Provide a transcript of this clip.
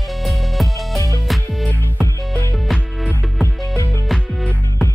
(no speech)